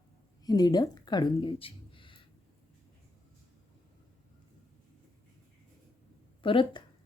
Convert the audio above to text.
ही needle काढून घ्यायची. परत.